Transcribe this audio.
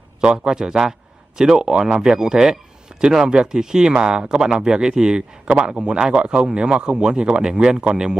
Rồi quay trở ra. Chế độ làm việc cũng thế. Chế độ làm việc thì khi mà các bạn làm việc ấy thì các bạn có muốn ai gọi không? Nếu mà không muốn thì các bạn để nguyên, còn nếu muốn.